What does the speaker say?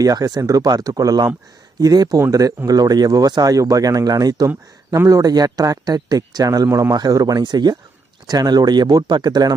சென்று பார்த்து கொள்ளலாம். இதே போன்று உங்களுடைய விவசாய உபகரணங்கள் அனைத்தும் நம்மளுடைய tractor tech channel மூலமாக விற்பனை செய்ய சேனலுடைய போர்ட் பக்கத்தில்.